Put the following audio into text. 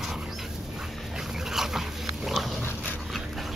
(no speech)